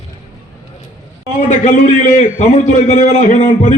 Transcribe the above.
மாவட்ட கல்லூரியிலே தமிழ்துறை தலைவராக நான் பணி.